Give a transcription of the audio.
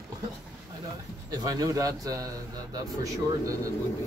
Well, if I knew that for sure, then it would be.